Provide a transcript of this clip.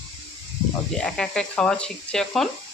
ও যে একা একা খাওয়া শিখছে এখন।